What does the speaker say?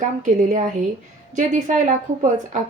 काम केलेले आहे, जे दिसायला खूपच.